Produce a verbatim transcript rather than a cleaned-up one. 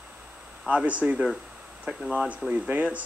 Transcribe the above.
Obviously, they're technologically advanced.